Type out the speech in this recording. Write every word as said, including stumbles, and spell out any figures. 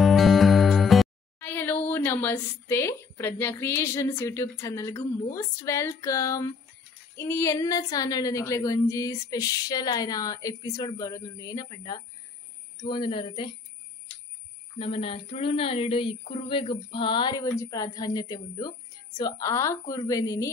Hi, hello, ನಮಸ್ತೆ. ಪ್ರಜ್ಞಾ creations YouTube ಚಾನಲ್ಗೆ most welcome. ಇನ್ನು ಎನ್ನ ಚಾನಲ್ ನಿಕ್ಲೆಗ್ ಒಂಜಿ ಸ್ಪೆಷಲ್ ಆಯ್ನ ಎಪಿಸೋಡ್ ಬರೋದು. ಏನ ಪಂಡ ತೂವೊಂದುಲರತೆ, ನಮನ ತುಳುನಾಡು ಈ ಕುರ್ವೆಗ್ ಭಾರಿ ಒಂಜಿ ಪ್ರಾಧಾನ್ಯತೆ ಉಂಡು. ಸೊ ಆ ಕುರ್ವೆ ನಿನಿ.